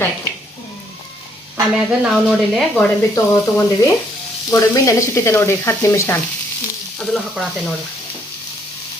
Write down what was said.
ಆಮ್ಯಾಗ ನಾವು ನೋಡಿಲೆ ಗೋಡಂಬಿ ತೊಗೊಂಡಿವಿ. ಗೋಡಂಬಿ ನೆನೆಸಿಟ್ಟಿದ್ದೆ ನೋಡಿ 10 ನಿಮಿಷ ನಾನು. ಅದನ್ನು ಹಾಕೊಳತ್ತೆ ನೋಡಿ.